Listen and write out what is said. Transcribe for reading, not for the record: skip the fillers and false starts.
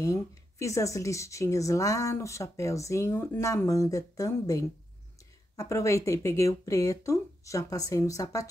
Fiz as listinhas lá no chapéuzinho, na manga também. Aproveitei, peguei o preto, já passei no sapatinho.